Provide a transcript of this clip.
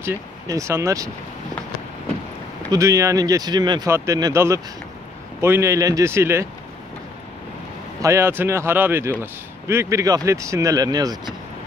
Ki insanlar bu dünyanın geçici menfaatlerine dalıp oyun eğlencesiyle hayatını harap ediyorlar. Büyük bir gaflet içindeler ne yazık ki.